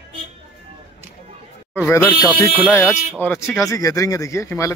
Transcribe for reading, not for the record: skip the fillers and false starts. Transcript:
Weather काफ़ी खुला है आज और अच्छी खासी गैदरिंग है। देखिए हिमालय।